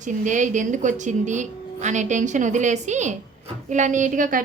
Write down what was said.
వచ్చిందే, ఇది ఎందుకు వచ్చింది అనే టెన్షన్ వదిలేసి ఇలా నీట్గా కట్.